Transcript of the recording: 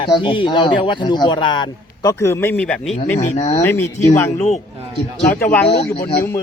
ที่เราเรียกว่าธนูโบราณ ก็คือไม่มีแบบนี้ไม่มีที่วางลูก เราจะวางลูกอยู่บนนิ้วมือ